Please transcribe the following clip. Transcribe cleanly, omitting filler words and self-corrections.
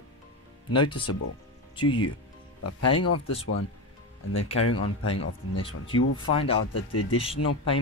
noticeable to you by paying off this one and then carrying on paying off the next one. You will find out that the additional